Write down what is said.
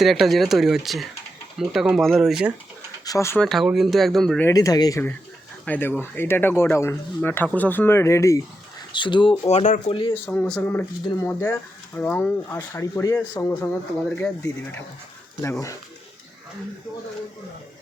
একটা যেটা তৈরি হচ্ছে, মুখটা এখন বাঁধা রয়েছে। সবসময় ঠাকুর কিন্তু একদম রেডি থাকে এখানে। এই দেখো, এটা একটা গোডাউন, মানে ঠাকুর সবসময় রেডি, শুধু অর্ডার করলে সঙ্গে সঙ্গে মানে কিছুদিনের মধ্যে রং আর শাড়ি পরিয়ে সঙ্গে সঙ্গে তোমাদেরকে দিয়ে দেবে ঠাকুর। দেখো।